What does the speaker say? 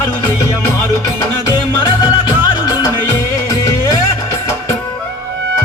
చెయ్య మారుతున్నదే మరదల కారులున్నయే.